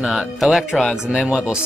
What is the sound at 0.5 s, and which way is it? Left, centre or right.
Speech, centre.